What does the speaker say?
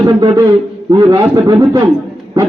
ఈ రాష్ట్ర ప్రభుత్వం.